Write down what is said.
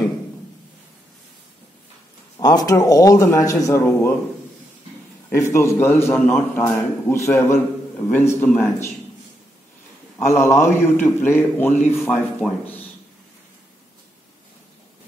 After all the matches are over, if those girls are not tired, whosoever wins the match, I'll allow you to play only 5 points.